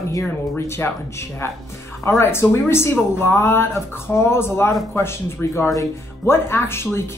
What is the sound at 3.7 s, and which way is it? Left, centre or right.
Speech, left.